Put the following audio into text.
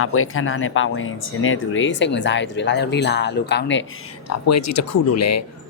ပွဲခမ်းနားနဲ့ပါဝင်ချင်တဲ့သူတွေစိတ်ဝင်စားတဲ့သူတွေလာရောက်လေ့လာလို့ကောင်းတဲ့ဒါပွဲကြီးတစ်ခုလို့လည်း။